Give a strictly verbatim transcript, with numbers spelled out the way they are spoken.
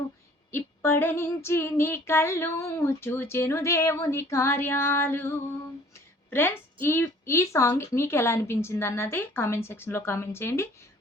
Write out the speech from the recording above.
ఇప్పటి నుంచి నీ కళ్ళు చూచెను దేవుని కార్యాలు. ఫ్రెండ్స్, ఈ ఈ సాంగ్ మీకు ఎలా అనిపించింది అన్నది కామెంట్ సెక్షన్లో కామెంట్ చేయండి.